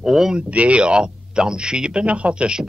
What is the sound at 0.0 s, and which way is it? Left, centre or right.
Speech, centre.